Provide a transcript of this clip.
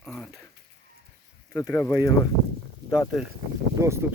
От. То треба його дати доступ.